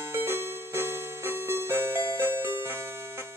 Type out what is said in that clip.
(no speech)